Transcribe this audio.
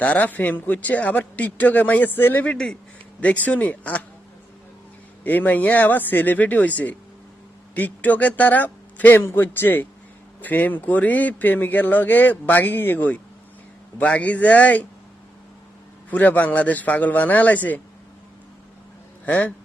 তারা ফেম করছে আবার টিকটকে মাইয়া সেলিব্রিটি, দেখছো নি? আহ, এই মাইয়া আবার সেলিব্রিটি হইছে টিকটকে। তারা ফেম করছে, ফেম করি প্রেমিকের লগে বাগি গিয়ে গই বাগি যায়, পুরা বাংলাদেশ পাগল বানা লাইছে। হ্যাঁ।